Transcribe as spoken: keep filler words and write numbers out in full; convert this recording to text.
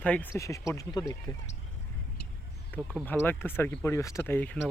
কোথায় গেছে শেষ পর্যন্ত দেখতে। তো খুব ভালো লাগতেছে আর কি পরিবেশটা, তাই এখানে।